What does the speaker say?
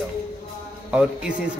और इस।